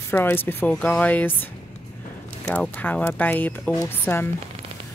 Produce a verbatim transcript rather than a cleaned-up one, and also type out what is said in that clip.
Fries before guys. Girl power, babe, awesome.